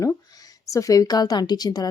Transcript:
So ఫెవికాల్తో అంటించిన తర్వాత.